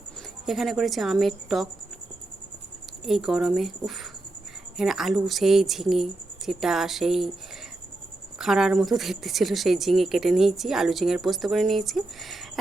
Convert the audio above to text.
এখানে করেছি আমের টক, এই গরমে উফ। এখানে আলু, সেই ঝিঙে যেটা সেই খাড়ার মতো দেখতে ছিল, সেই ঝিঙে কেটে নিয়েছি, আলু ঝিঙের পোস্ত করে নিয়েছি।